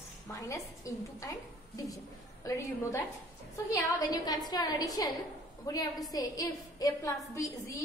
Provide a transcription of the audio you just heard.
Minus, into and division. Already you know that. So here when you consider addition, what do you have to say? If A plus B is